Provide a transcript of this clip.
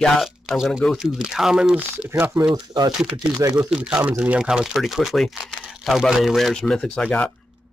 Got. I'm going to go through the commons. If you're not familiar with 2 for Tuesday, I go through the commons and the uncommons pretty quickly. Talk about any rares and mythics I got.